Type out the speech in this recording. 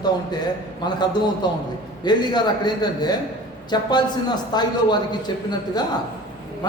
ఉంటే మనకు అర్థమవుతూ ఉంటుంది. ఏలీ గారు అక్కడ ఏంటంటే చెప్పాల్సిన స్థాయిలో వారికి చెప్పినట్టుగా.